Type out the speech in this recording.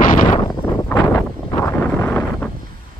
(no speech)